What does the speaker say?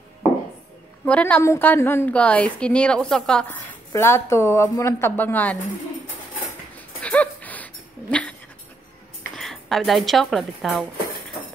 Wala na among kanon, guys. Kinira usa ka plato, amo nang tabangan. Ay, dahil chocolate bitaw.